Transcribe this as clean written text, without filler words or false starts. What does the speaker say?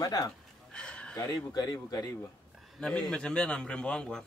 Madam. Karibu, karibu, karibu. Na mimi nimetembea na mrembo wangu hapa.